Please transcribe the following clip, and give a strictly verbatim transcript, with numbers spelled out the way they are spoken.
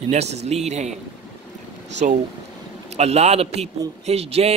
And that's his lead hand. So a lot of people, his jab.